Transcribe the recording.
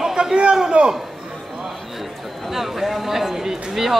Plocka ner honom! Vi har.